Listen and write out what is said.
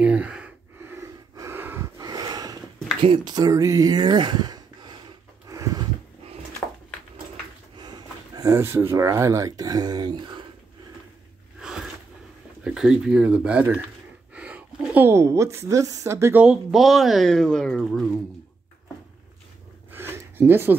Here. Camp 30 here. This is where I like to hang. The creepier the better. Oh, what's this? A big old boiler room. And this was